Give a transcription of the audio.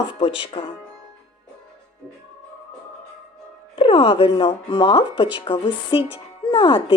Мавпочка? Правильно, мавпочка висить на